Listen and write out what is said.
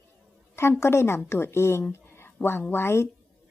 ท่านก็ได้นำตัวเองวางไว้